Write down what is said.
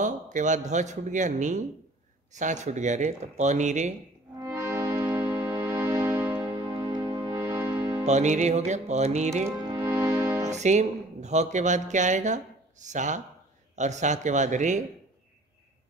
के बाद ध छूट गया, नी, सा छूट गया रे, तो प नी रे, प नी रे हो गया, प नी रे। सेम ध के बाद क्या आएगा? सा, और सा के बाद रे।